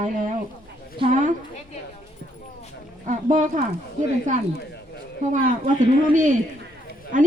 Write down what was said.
แล้วค่ะ บอค่ะที่เป็นสั้น เพราะว่าวัสดุเท่านี้ อัน